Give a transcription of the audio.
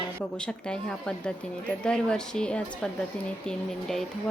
बघू शकता ह्या पद्धतीने. तर दरवर्षी याच पद्धतीने तीन दिंड्या इथं.